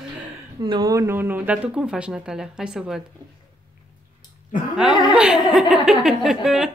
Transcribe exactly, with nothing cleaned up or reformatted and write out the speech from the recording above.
Nu, nu, nu. Dar tu cum faci, Natalia? Hai să văd.